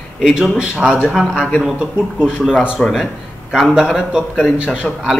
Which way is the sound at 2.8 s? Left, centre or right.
Centre.